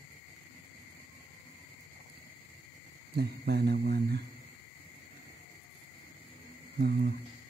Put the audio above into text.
Đây, Panawan ha. Ngon luôn.